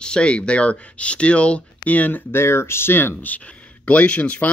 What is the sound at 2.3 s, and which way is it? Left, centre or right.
Speech, left.